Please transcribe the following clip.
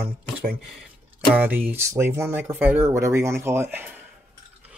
X-Wing. The Slave One Microfighter, whatever you want to call it.